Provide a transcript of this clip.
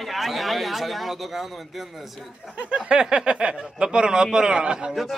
Salimos los dos ganando, ¿me entiendes? Sí. 2 por 1, 2 por 1.